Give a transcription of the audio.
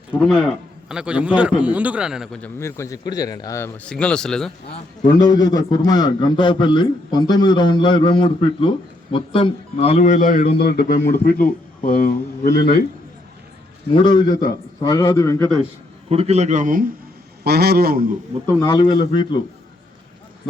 కురుమయ్య. అన్న కొంచెం ముందుకు రాండి అన్న, కొంచెం మీరు కొంచెం కుడి జరగండి, సిగ్నల్ వస్తలేదు. రెండవ విజేత కుర్మయ్య గంటాపల్లి, 19 రౌండ్ల 23 ఫీట్లు, మొత్తం 4773 ఫీట్లు వెళ్ళినాయి. మూడవ విజేత సాగాది వెంకటేష్, కుడికిల్ల గ్రామం, 16 రౌండ్లు, మొత్తం 4000 ఫీట్లు.